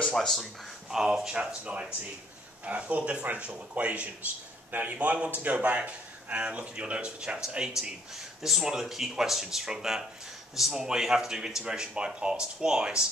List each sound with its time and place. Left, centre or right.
0.1 s speech: centre
0.8 s speech: centre
1.3 s a man's voice: right